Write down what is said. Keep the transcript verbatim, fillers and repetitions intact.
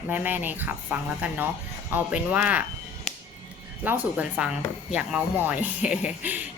แม่ๆในคลับฟังแล้วกันเนาะเอาเป็นว่า เล่าสู่กันฟังอยากเมาส์มอย